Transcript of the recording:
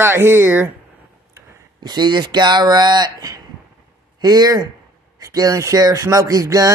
Right here, you see this guy right here stealing Sheriff Smokey's gun?